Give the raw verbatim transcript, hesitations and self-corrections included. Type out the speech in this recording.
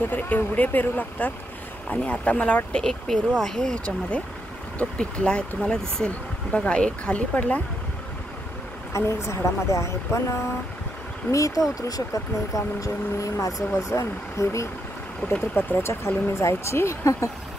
तर एवढे पेरू लागतात. आणि आता मला वाटतं एक पेरू आहे ह्याच्यामध्ये, तो पिकला आहे, तुम्हाला दिसेल बघा. एक खाली पडला आणि एक झाडामध्ये आहे. पण मी इथं उतरू शकत नाही, का म्हणजे मी माझं वजन हेवी, कुठेतरी पत्र्याच्या खाली मी जायची.